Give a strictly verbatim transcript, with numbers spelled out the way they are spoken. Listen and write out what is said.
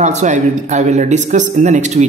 Also I will I will discuss in the next video.